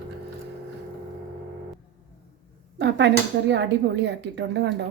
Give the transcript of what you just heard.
പനീർ കറി അടിപൊളിയാക്കിയിട്ടുണ്ട് കണ്ടോ.